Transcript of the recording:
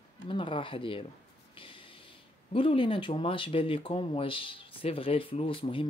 من الراحة ديالو. قولوا لينا نتوما اش بان لكم، واش c'est vrai الفلوس مهمة؟